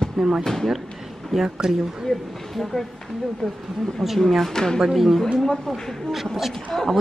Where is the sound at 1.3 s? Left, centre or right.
Centre.